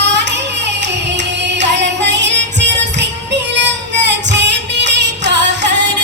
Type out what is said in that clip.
കളമയിൽ ചെറു സിന്ധിലങ്ങ് ചേർന്നിടേ.